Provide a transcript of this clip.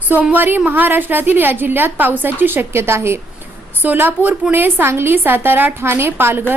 सोमवारी महाराष्ट्रातील या जिल्ह्यात पावसाची शक्यता आहे. सोलापूर, पुणे, सांगली, सातारा, ठाणे, पालघर.